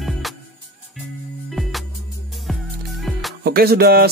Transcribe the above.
Oke, sudah.